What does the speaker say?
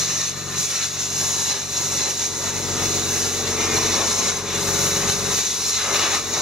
(no speech)